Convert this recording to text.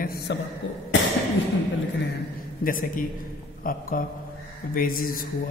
सब आपको लिखने हैं, जैसे कि आपका वेजेस हुआ।